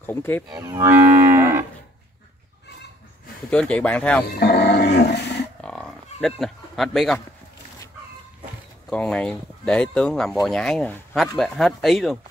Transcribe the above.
Khủng khiếp. Cô chú anh chị bạn thấy không? Đó, đít nè, hết biết không? Con này để tướng làm bò nhái nè, hết ý luôn.